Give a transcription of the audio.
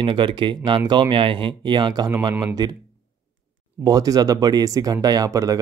नगर के नांदगांव में आए हैं। यहाँ का हनुमान मंदिर बहुत ही ज़्यादा बड़ी ऐसी घंटा यहाँ पर लगा।